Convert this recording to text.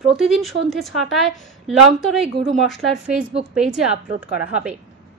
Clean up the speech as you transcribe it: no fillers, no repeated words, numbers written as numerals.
প্রতিদিন সন্ধে 6টায় লংতরাই গুরু মশলার ফেসবুক পেজে আপলোড করা হবে।